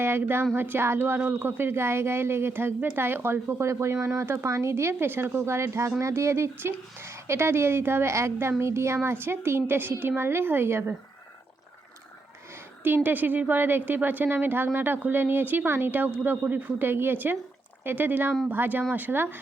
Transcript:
একদম হচ্ছে আলু আর ওলকপির গায়ে গায়ে লেগে থাকবে, তাই অল্প করে পরিমাণ মতো পানি দিয়ে প্রেশার কুকারের ঢাকনা দিয়ে দিচ্ছি। এটা দিয়ে দিতে হবে একদম মিডিয়াম আছে, 3টে সিটি মারলেই হয়ে যাবে। 3টে সিটির পরে দেখতেই পাচ্ছেন আমি ঢাকনাটা খুলে নিয়েছি, পানিটাও পুরোপুরি ফুটে গিয়েছে। এতে দিলাম ভাজা মশলা।